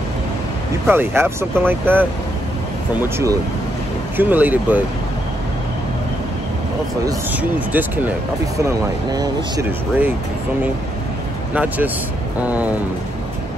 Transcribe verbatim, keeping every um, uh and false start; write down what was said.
You probably have something like that from what you accumulated, but motherfucker, this is a huge disconnect. I be feeling like, man, this shit is rigged, you feel me? Not just um.